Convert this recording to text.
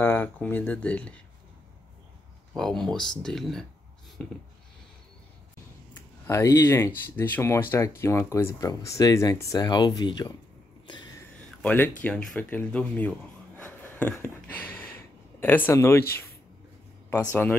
A comida dele. O almoço dele, né? Aí, gente, deixa eu mostrar aqui uma coisa pra vocês antes de encerrar o vídeo, ó. Olha aqui onde foi que ele dormiu, ó. Essa noite, passou a noite.